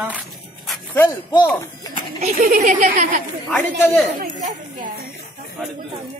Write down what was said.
செல் போ. அடுத்தது.